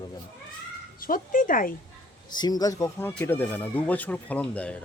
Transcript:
সত্যি তাই। সিম গাছ কখনো কেটে দেবে না, 2 বছর ফলন দেয় এরা।